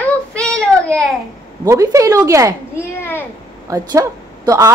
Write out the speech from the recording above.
वो फेल हो गया है। वो भी फेल हो गया है? जी मैम। अच्छा, तो आप।